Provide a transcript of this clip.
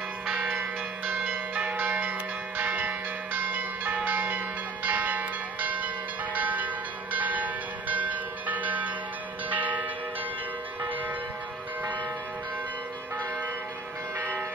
(no speech)